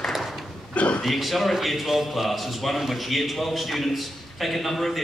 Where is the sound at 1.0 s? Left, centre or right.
Centre.